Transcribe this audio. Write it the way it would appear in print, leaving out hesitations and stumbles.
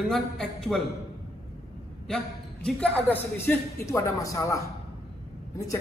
Dengan actual. Ya, jika ada selisih itu ada masalah. Ini cek.